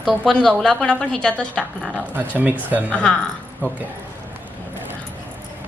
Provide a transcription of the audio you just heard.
तो पण जवला पण आपण ह्याच्यातच टाकणार आहोत. अच्छा, मिक्स करणार. हां. ओके. हे बघा.